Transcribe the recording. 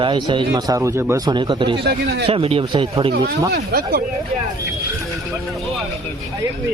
આ સાઈઝમાં સારું છે, 231 છે. મીડિયમ સાઈઝ થોડીક મિક્સમાં.